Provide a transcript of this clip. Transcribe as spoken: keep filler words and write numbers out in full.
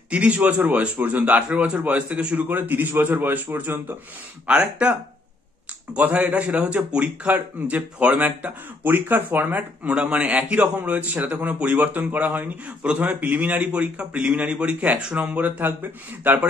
তিরিশ বছর বয়স পর্যন্ত, আঠেরো বছর বয়স থেকে শুরু করে তিরিশ বছর বয়স পর্যন্ত। আর একটা কথা এটা, সেটা হচ্ছে পরীক্ষার যে ফরম্যাটটা, পরীক্ষার ফরম্যাট মোটা মানে একই রকম রয়েছে, সেটাতে কোনো পরিবর্তন করা হয়নি। প্রথমে প্রিলিমিনারি পরীক্ষা, প্রিলিমিনারি পরীক্ষা একশো নম্বরের থাকবে, তারপরে।